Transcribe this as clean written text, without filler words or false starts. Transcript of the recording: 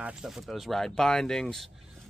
Matched up with those ride bindings.